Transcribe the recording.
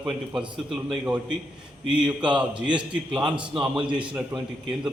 పరిస్థితులు ఉన్నాయి కాబట్టి ఈ యొక్క జిఎస్టీ ప్లాన్స్ను అమలు చేసినటువంటి కేంద్ర.